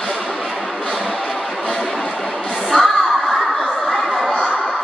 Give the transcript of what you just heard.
さあ、なんと最後は。